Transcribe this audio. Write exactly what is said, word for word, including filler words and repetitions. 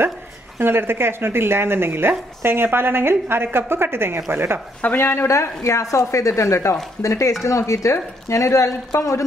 നിങ്ങളുടെ അടുത്ത് കാഷ്നട്ട് ഇല്ല എന്നുണ്ടെങ്കിൽ തേങ്ങാപ്പാലാണെങ്കിൽ അരക്കപ്പ് കട്ടി തേങ്ങാപ്പാൽ കേട്ടോ. അപ്പോൾ ഞാനിവിടെ ഗ്യാസ് ഓഫ് ചെയ്തിട്ടുണ്ട് കേട്ടോ. ഇതിന് ടേസ്റ്റ് നോക്കിയിട്ട് ഞാനൊരു അല്പം ഒരു